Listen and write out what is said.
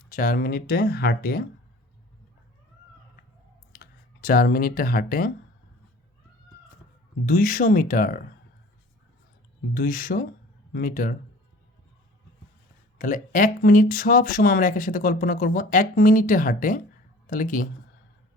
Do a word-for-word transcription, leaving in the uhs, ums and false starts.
চার মিনিটে হাঁটে, চার মিনিটে হাঁটে দুইশো মিটার, দুইশো মিটার। তাহলে এক মিনিট সব সময় আমরা একের সাথে কল্পনা করব, এক মিনিটে হাঁটে, তাহলে কি?